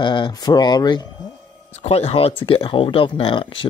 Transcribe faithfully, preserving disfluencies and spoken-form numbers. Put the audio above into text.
Uh, Ferrari. It's quite hard to get hold of now, actually.